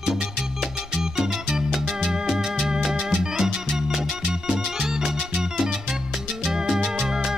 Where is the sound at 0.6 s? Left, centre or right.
Centre.